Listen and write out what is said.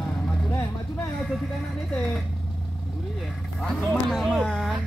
Maju neh, aja dikenakne sik. Mburi ya. Aman, aman.